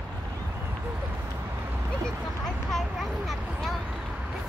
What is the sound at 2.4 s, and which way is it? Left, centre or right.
Vehicle, centre.